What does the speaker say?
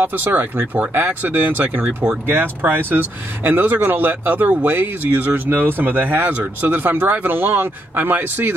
Officer, I can report accidents, I can report gas prices, and those are going to let other Waze users know some of the hazards, so that if I'm driving along, I might see